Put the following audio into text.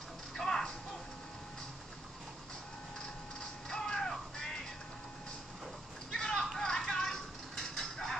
Come on, move it. Come on out, B. Give it up! I got it!